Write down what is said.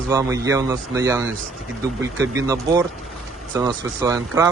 З вами є у нас в наявності такий дубль кабіна борт. Це у нас Volkswagen.